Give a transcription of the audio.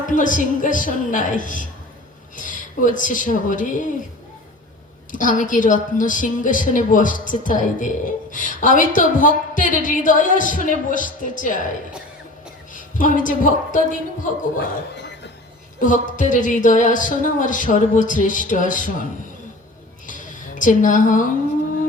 রত্ন সিংহাসন নাই। বলছে শবরী, আমি কি রত্ন সিংহাসনে বসতে চাই রে? আমি তো ভক্তের হৃদয় আসনে বসতে চাই। আমি যে ভক্তাধীন ভগবান, ভক্তের হৃদয় আসন আমার সর্বশ্রেষ্ঠ আসন। যে নাহং।